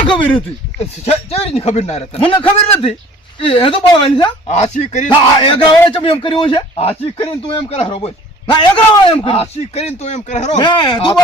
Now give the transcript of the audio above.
ખબર હતી. કેવી રીતની ખબર ના રહે તને? મને ખબર નથી. એ તો બોલવાની છે. હાચી કરીને. હા, એગરાવાળા ચમ એમ કર્યું છે? હાચી કરીને તું એમ કરે હરો, બોલ. ના, એગરાવાળા એમ કર્યું. હાચી કરીને તું એમ કરે હરો. મેં હેતુ.